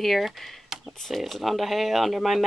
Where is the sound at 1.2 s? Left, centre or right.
Centre.